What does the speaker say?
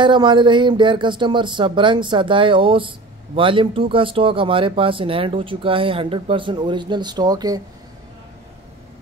रहमान रहीम। Dear customer, Sabrang सदाए ओस volume 2 का stock हमारे पास इन हैंड हो चुका है। 100% ओरिजिनल स्टॉक है।